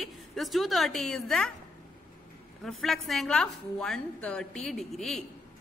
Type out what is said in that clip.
This 230 is the reflex angle of 130 degree.